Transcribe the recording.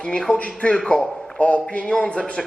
Nie chodzi tylko o pieniądze.